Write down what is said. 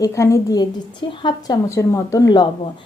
এখানে দিয়ে দিচ্ছি হাফ চামচের মতন লবণ।